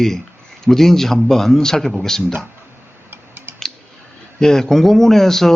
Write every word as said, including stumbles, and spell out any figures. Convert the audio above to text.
어디인지 한번 살펴보겠습니다. 예, 공고문에서.